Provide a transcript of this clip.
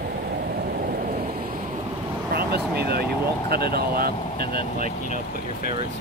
Promise me though, you won't cut it all up and then, like, you know, put your favorite